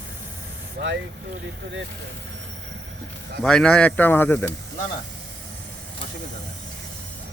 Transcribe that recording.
ভাই একটু রেস্ট। ভাই না, একটা আমার হাতে দেন। না না, অসুবিধা নেই।